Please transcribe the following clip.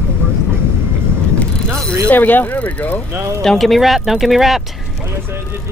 Not really. There we go. There we go. No. Don't get me wrapped. Don't get me wrapped. Like I said,